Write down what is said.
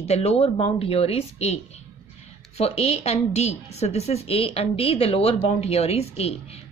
The lower bound here is A. For A and D, so this is A and D, the lower bound here is A.